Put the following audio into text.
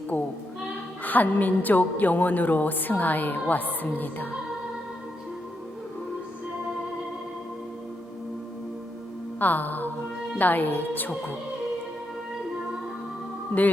한민족 영혼으로 승하해 왔습니다. 아, 나의 조국. 늘.